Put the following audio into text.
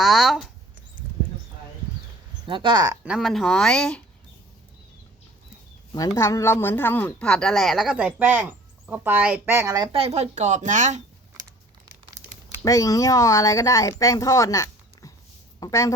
ว แล้วก็น้ำมันหอย เหมือนทำเราเหมือนทำผัดอะไรแล้วก็ใส่แป้งเข้าไปแป้งอะไรแป้งทอดกรอบนะ แป้งยี่ห้ออะไรก็ได้ แป้งทอดน่ะ แป้ง